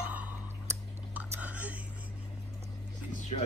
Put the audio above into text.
She's